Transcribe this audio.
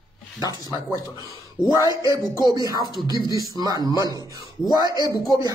That is my question. Why Ebuka Obi have to give this man money? Why Ebuka Obi?